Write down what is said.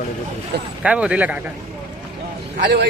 काय भाव दिला काका?